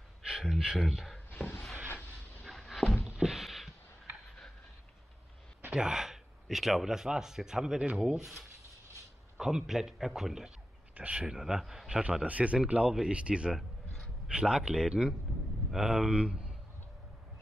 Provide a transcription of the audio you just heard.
Schön, schön. Ja, ich glaube, das war's. Jetzt haben wir den Hof komplett erkundet. Das ist schön, oder? Schaut mal, das hier sind, glaube ich, diese Schlagläden.